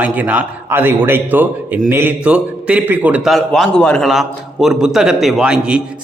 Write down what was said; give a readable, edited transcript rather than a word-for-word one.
வாங்கினால் அதை உடைத்தோ நெளித்தோ திருப்பி கொடுத்தால் வாங்குவார்களா? ஒரு புத்தகத்தை வாங்கி.